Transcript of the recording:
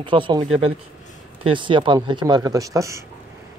Ultrasonlu gebelik testi yapan hekim arkadaşlar.